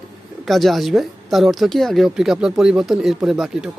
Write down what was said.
কাজে আসবে। তার অর্থ কি, আগে অপটিকাপলার পরিবর্তন, এরপরে বাকিটুকু।